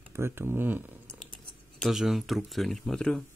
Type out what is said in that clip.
Поэтому даже инструкцию не смотрю.